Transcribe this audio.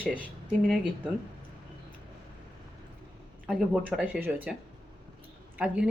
শেষ 3 দিনের কীর্তন। আজকে ভোর 6টায় শেষ হয়েছে। আজকে।